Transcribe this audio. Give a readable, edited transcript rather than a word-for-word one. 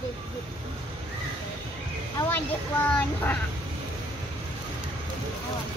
I want this one. I want.